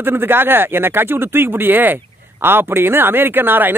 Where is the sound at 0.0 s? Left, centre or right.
Right.